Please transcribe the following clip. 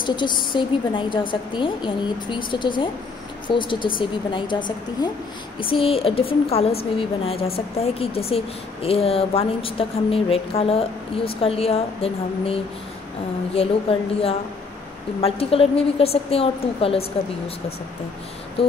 Stitches से भी बनाई जा सकती हैं, यानी ये 3 स्टिचेस हैं, 4 स्टिचेस से भी बनाई जा सकती हैं। इसे डिफरेंट कलर्स में भी बनाया जा सकता है कि जैसे 1 इंच तक हमने red colour use कर लिया, then हमने येलो कर लिया, मल्टी कलर में भी कर सकते हैं और 2 कलर्स का भी यूज़ कर सकते हैं। तो।